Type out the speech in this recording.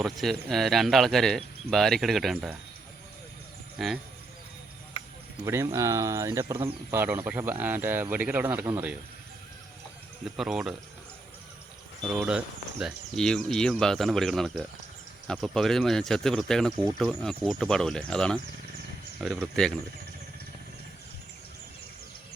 കുറച്ച് രണ്ടാൾക്കാർ ബാരിക്കേഡ് കെട്ടണ്ട. ഇവിടെയും അതിന്റെ അപ്പുറത്തും പാടമാണ്. പക്ഷേ മറ്റേ വെടിക്കെട്ട് അവിടെ നടക്കണമെന്നറിയോ? ഇതിപ്പോൾ റോഡ് ഇതേ ഈ ഭാഗത്താണ് വെടിക്കെട്ട് നടക്കുക. അപ്പോൾ ഇപ്പോൾ അവർ ചെത്ത് വൃത്തിയാക്കണ കൂട്ടുപാടമില്ലേ, അതാണ് അവർ വൃത്തിയാക്കണത്.